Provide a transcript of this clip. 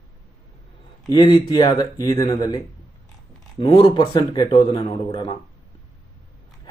ಈ ರೀತಿಯಾದ ಈ ದಿನದಲ್ಲಿ 100% ಕೆಟ್ಟೋದನ್ನು ನೋಡ್ಬಿಡೋಣ.